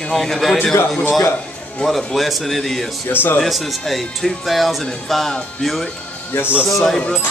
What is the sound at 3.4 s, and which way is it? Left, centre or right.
Speech, centre.